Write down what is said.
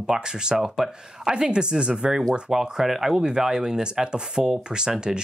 Bucks or so. But I think this is a very worthwhile credit. I will be valuing this at the full percentage.